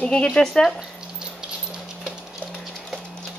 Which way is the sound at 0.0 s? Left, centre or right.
Left.